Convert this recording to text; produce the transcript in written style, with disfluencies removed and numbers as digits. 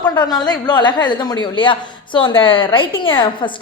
பண்ணுறதுனால தான் இவ்வளோ அழகாக எழுத முடியும் இல்லையா? ஸோ அந்த ரைட்டிங்கை ஃபஸ்ட்.